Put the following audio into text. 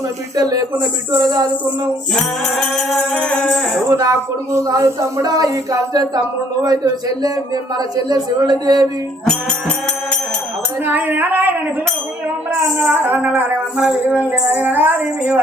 బిడ్డ లేకున్న బిడ్డలు చదువుకున్నావు. నువ్వు నా కొడుకు కాదు తమ్ముడా, ఈ కలిసే తమ్ముడు నువ్వైతే చెల్లె, నేను మన చెల్లె శివులదేవి. నాయన.